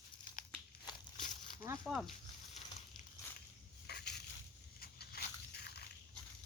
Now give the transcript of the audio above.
หาป้อม